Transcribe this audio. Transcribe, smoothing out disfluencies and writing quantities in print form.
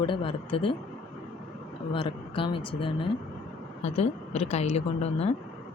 കൂടെ വറുത്തത് വറുക്കാൻ വെച്ചതാണ്. അത് ഒരു കയ്യിൽ കൊണ്ടൊന്ന്.